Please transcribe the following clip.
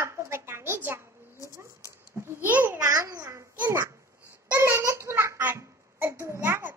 आपको बताने जा रही हूँ ये राम नाम के नाम। तो मैंने थोड़ा अधूरा रखा।